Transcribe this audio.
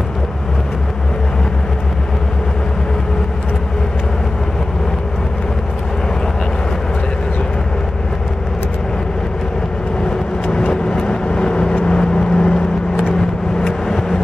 (no speech)